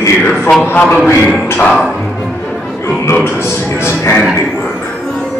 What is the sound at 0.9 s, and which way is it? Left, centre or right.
Music, centre.